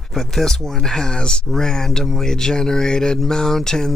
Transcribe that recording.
But this one has randomly generated mountains.